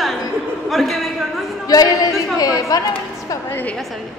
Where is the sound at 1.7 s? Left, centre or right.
Left.